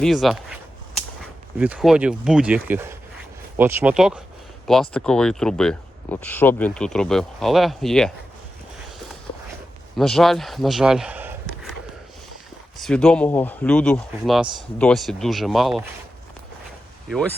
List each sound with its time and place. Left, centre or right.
0.0 s speech: centre
1.5 s speech: centre
10.0 s speech: centre
12.8 s speech: centre